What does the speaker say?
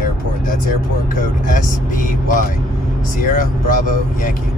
Airport. That's airport code SBY, Sierra Bravo Yankee.